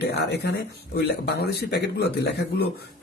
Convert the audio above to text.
আর এখানে ওই বাংলাদেশি প্যাকেটগুলোতে লেখাগুলো।